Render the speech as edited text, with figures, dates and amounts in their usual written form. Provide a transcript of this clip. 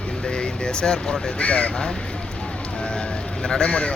இந்த எஸ்ஐஆர் போராட்டம் எதுக்காகனா, இந்த நடைமுறை.